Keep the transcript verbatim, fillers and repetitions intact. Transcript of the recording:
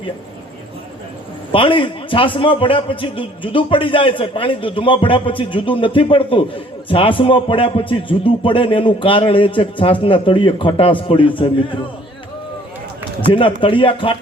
પાણી છાશમાં પડ્યા પછી દુ- જુદું પડી જાય છે. પાણી દૂધમાં પડ્યા પછી જુદું નથી પડતું. છાશમાં પડ્યા પછી જુદું પડે ને એનું કારણ એ છે કે છાશના તળિયે ખટાશ પડી છે મિત્રો. જેના તળિયા ખાટ.